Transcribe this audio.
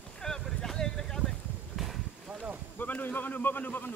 Bot mandum, bot mandum, bot mandum, bot mandum.